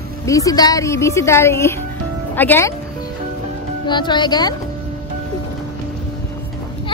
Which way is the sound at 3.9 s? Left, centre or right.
Centre.